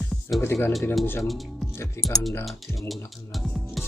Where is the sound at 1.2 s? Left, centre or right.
Centre.